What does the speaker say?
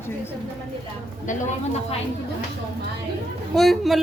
Dalawa man nakain ko doon. Uy,